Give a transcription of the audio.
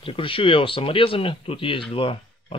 Прикручу я его саморезами. Тут есть два.